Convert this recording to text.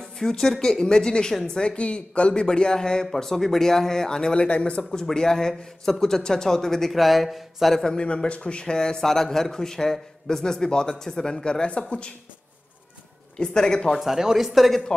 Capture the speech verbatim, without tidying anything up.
Future के imaginations है कि कल भी बढ़िया है, परसों भी बढ़िया है, आने वाले टाइम में सब कुछ बढ़िया है, सब कुछ अच्छा अच्छा होते हुए दिख रहा है, सारे फैमिली मेंबर्स खुश है, सारा घर खुश है, बिजनेस भी बहुत अच्छे से रन कर रहा है, सब कुछ इस तरह के थॉट्स आ रहे हैं। और इस तरह के थॉट।